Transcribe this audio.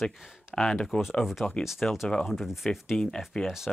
And of course, overclocking it still to about 115 FPS.